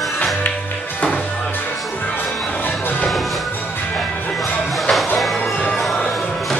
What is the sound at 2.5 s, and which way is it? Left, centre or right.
Music, left.